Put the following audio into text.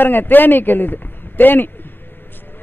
பாருங்க, தேனீக்கள். இது தேனி.